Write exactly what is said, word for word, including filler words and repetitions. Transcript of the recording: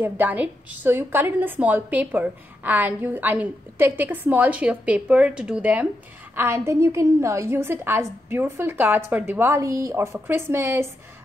Have done it. So you cut it in a small paper, and you, I mean, take, take a small sheet of paper to do them, and then you can uh, use it as beautiful cards for Diwali or for Christmas.